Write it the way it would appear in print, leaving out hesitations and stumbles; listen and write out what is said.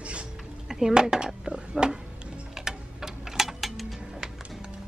I think I'm gonna grab both of them.